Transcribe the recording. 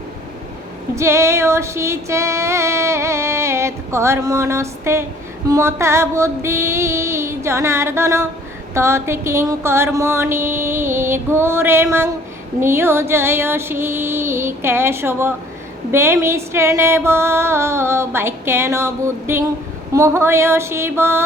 যেয়সি চেৎ কর্মণস্তে মতা বুদ্ধি জনার্দন তৎ কিং কর্মণি ঘোরে মাং নিয়োজয়সি কেশব। বেমিশ্রেণেব বাক্যেন বুদ্ধিং মোহয়সি।